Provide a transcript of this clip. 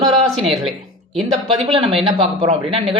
ராசி நேயர்களே, இந்த பதிவில் நம்ம என்ன பார்க்க போறோம் அப்படின்னா,